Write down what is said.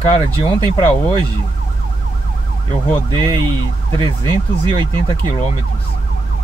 Cara, de ontem pra hoje eu rodei 380 quilômetros.